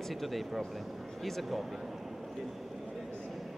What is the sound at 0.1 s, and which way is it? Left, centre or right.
Speech, centre.